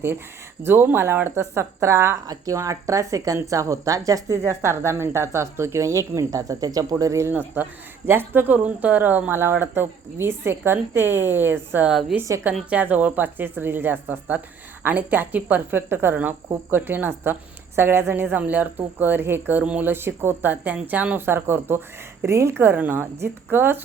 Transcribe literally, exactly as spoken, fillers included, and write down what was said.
जो मला वाटतं सतरा किंवा अठरा सेकंदचा होता. जास्तीत जास्त अर्धा मिनटाचा असतो किंवा एक मिनटाचा, त्याच्या पुढे रील नसतं. जास्त करून तर मला वाटतं वीस सेकंद ते स वीस सेकंदच्या जवळपासचेच रील जास्त असतात आणि त्याची परफेक्ट करणं खूप कठीण असतं. सगळ्याजणी जमल्यावर तू कर, हे कर, मुलं शिकवतात, त्यांच्यानुसार करतो. रील करणं जितकं.